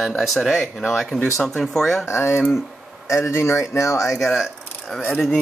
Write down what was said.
And I said, hey, you know, I can do something for you. I'm editing right now. I'm editing.